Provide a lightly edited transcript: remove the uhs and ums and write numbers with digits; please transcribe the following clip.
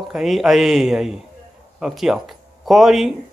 Aí. Aqui, ó. Core.